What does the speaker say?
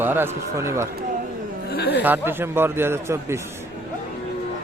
আজকে শনিবার 7 ডিসেম্বর 2024।